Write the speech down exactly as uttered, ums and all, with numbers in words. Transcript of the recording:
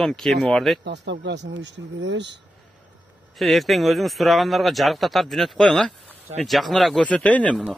Сом кеми бар дейт. Доставкасын уюштуруп беребиз. Сиз эртең өзүңүз сурагандарга жарыкта тартып жөнөтүп коюң, а? Мен жакыныраак көрсөтөйүн эми муну.